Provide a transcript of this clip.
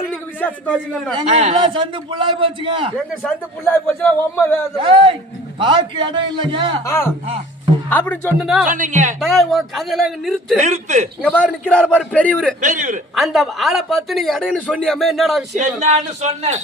நீங்க விசேஷத்தை வச்சுக்கோங்க. எங்க எல்லாம் சந்து புள்ளாய் போச்சுங்க. எங்க சந்து புள்ளாய் போச்சுன்னா உம்மை ஏய், பாக்கு இடம் இல்லைங்க. அப்படின்னு சொன்னா சொன்னீங்க. டேய், உன் கதையெல்லாம் இங்க நிறுத்து. நிறுத்து. இங்க பாரு, நிக்கிறாரு பாரு பெரியவரு. பெரியவரு. அந்த ஆளை பார்த்து நீ எடைன்னு சொன்னியாமே, என்னடா விஷயம்? என்னன்னு சொன்ன?